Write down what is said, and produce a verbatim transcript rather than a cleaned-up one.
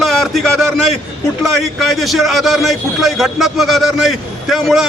आर्थिक आधार नाही, कुठलाही कायदेशीर आधार नाही, कुठलाही घटनात्मक आधार नाही. त्यामुळं.